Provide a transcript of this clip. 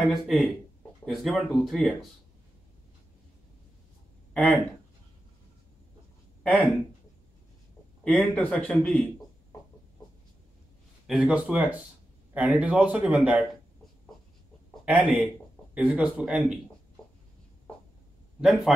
Minus A is given to 3x and N A intersection B is equals to x, and it is also given that NA is equals to NB. Then find